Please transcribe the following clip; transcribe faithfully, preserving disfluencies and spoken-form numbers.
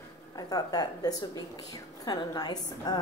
I thought that this would be kind of nice. Um,